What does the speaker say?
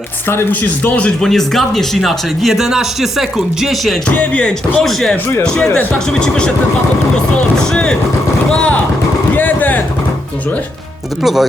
Stary, musisz zdążyć, bo nie zgadniesz inaczej. 11 sekund, 10, 9, 8, 7, tak żeby ci wyszedł ten baton drugą stroną. 3, 2, 1. Zdążyłeś? Wypluwaj.